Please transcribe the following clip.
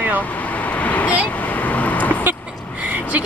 You? Good. She